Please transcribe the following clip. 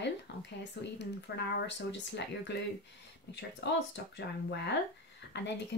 Okay, so even for an hour or so, just let your glue, make sure it's all stuck down well, and then you can